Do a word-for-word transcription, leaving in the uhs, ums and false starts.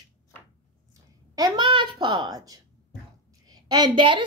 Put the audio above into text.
And Mod Podge. And that is